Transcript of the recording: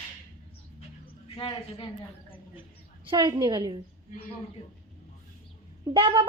शाळेचं ध्यान झालं काय? शाळेत निघाली होय. बहुतेक. डबा.